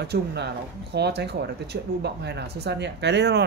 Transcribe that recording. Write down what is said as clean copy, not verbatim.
Nói chung là nó cũng khó tránh khỏi được cái chuyện bụi bặm hay là xước sát nhẹ. Cái đấy nó.